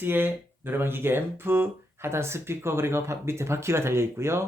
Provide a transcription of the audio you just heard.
노래방 기계 앰프, 하단 스피커 그리고 밑에 바퀴가 달려 있고요.